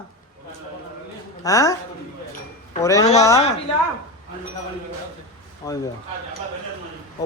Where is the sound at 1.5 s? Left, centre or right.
Centre.